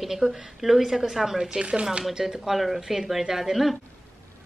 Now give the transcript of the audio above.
किनेको। लोइसाको सामानहरू चाहिँ एकदम राम्रो हुन्छ, त्यो कलरहरू फेड भएर जाँदैन।